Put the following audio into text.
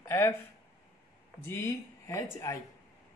F, G, H, I.